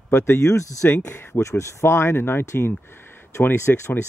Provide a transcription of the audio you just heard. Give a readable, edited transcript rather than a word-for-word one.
But they used zinc, which was fine in 1926, 27.